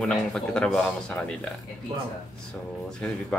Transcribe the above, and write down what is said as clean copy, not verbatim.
Unang pagtatrabaho mo sa kanila. Wow. So, kasi